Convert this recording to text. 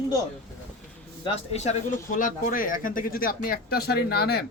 সুন্দর। জাস্ট এই শাড়িগুলো খোলার পরে এখান থেকে যদি আপনি একটা শাড়ি না নেন।